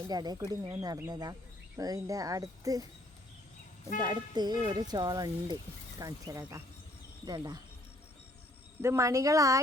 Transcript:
അതിന്റെ ഇടയിൽ കൂടി ഇങ്ങനെ നടന്നതാ. ഇതിന്റെ അടുത്ത് ഒരു ചോളുണ്ട്, കാണിച്ചു തരാട്ടാ. ഇതണ്ടാ, ഇത് മണികളായി.